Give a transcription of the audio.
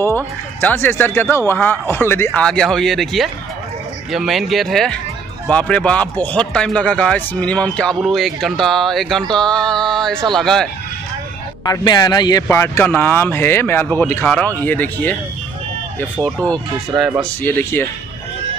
जहाँ से स्टार्ट किया था वहाँ ऑलरेडी आ गया हूँ। ये देखिए, ये मेन गेट है। बाप रे बाप, बहुत टाइम लगा गाइस, मिनिमम क्या बोलूँ, एक घंटा ऐसा लगा है। पार्क में आया ना, ये पार्क का नाम है, मैं आप लोगों को दिखा रहा हूँ। ये देखिए, ये फोटो खींच रहा है बस, ये देखिए।